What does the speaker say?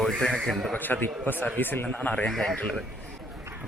Toy ട്രെയിനൊക്കെ ഉണ്ട്. പക്ഷെ അതിപ്പോൾ സർവീസ് ഇല്ലെന്നാണ് അറിയാൻ കഴിഞ്ഞിട്ടുള്ളത്.